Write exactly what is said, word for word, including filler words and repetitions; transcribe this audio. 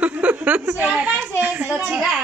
吃饭先，起来。